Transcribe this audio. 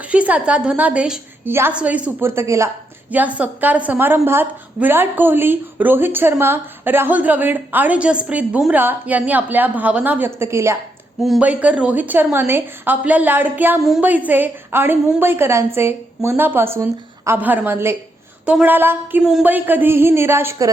बक्षिसाचा धनादेश याचवेळी सुपूर्त केला. या सत्कार समारंभात विराट कोहली, रोहित शर्मा, राहुल द्रविड आणि जसप्रीत बुमरा यांनी आपल्या भावना व्यक्त केल्या. मुंबईकर रोहित शर्माने आपल्या लाडक्या मुंबईचे आणि मुंबईकरांचे मनापासून आभार मानले. तो म्हणाला की मुंबई कधीही निराश करत.